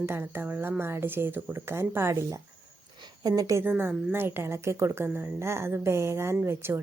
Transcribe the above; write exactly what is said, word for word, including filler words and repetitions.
തണുത്ത വെള്ളം ആഡ് ചെയ്ത് കൊടുക്കാൻ പാടില്ല. എന്നിട്ട് ഇത് നന്നായിട്ട് ഇളക്കി കൊടുക്കുന്നുണ്ട്. അത് വേകാൻ വെച്ച്.